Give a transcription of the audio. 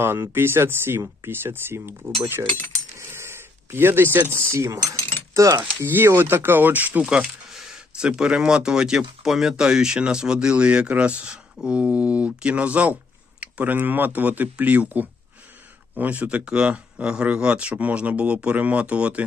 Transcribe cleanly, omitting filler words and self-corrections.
А, 57, 57, вибачаюсь. 57. Так, є отака от штука. Це перематувати, я пам'ятаю, ще нас водили якраз у кінозал перематувати плівку. Ось отака агрегат, щоб можна було перематувати.